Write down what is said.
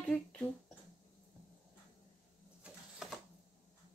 Du tout.